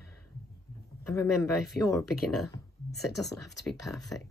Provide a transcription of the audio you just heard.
And remember, if you're a beginner, so it doesn't have to be perfect.